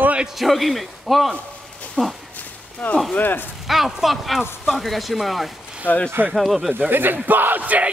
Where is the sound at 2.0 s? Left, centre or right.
Centre.